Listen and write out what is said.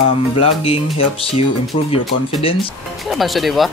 Vlogging helps you improve your confidence. Kaya naman siya, di ba?